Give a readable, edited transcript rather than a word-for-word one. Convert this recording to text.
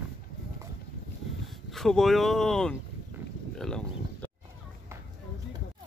Kabayan! Kaya lang.